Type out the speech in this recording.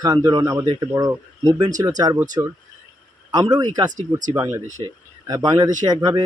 আন্দোলন আমাদের একটা বড় মুভমেন্ট ছিল 4 বছর। আমরাও এই কাজটি করছি বাংলাদেশে। বাংলাদেশে একভাবে।